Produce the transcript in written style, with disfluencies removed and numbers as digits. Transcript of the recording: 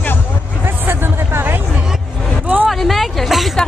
Je sais pas si ça te donnerait pareil, mais... Bon, les mecs, j'ai envie de faire